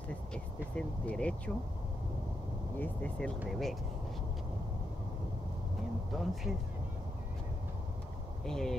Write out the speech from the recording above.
Este es el derecho y este es el revés. Entonces,